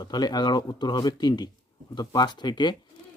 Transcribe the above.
তাহলে 11 উত্তর হবে 3টি, অর্থাৎ 5 থেকে।